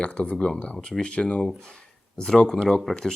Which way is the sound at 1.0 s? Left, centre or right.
Left.